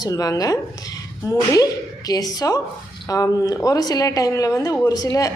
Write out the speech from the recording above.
சொல்லுவாங்க. முடி, கெசோ. ஒரு சில டைமில் வந்து ஒரு சில.